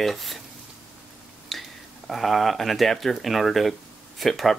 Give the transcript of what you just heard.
With an adapter in order to fit properly.